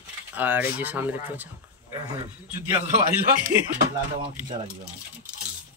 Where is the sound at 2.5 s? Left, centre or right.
Centre.